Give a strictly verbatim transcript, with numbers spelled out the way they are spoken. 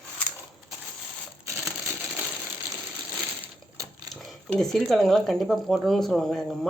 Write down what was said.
இந்த சிறுகிழங்கெல்லாம் கண்டிப்பாக போடணும்னு சொல்லுவாங்க எங்கள் அம்மா.